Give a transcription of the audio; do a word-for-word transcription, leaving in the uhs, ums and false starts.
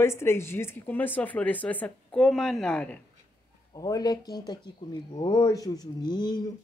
Dois, três dias que começou a florescer essa comanara. Olha quem tá aqui comigo hoje, o Juninho.